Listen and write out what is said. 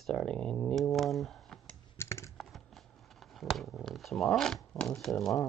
Starting a new one tomorrow? I want to say tomorrow.